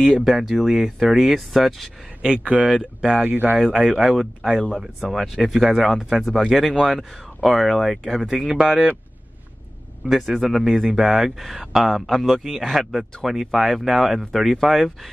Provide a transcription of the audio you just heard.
Bandouliere 30, such a good bag, you guys. I love it so much. If you guys are on the fence about getting one or like have been thinking about it, this is an amazing bag. I'm looking at the 25 now and the 35.